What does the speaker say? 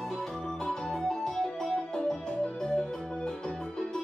(no speech)